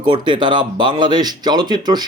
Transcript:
করতে তারা বাংলাদেশ চলচ্চিত্র।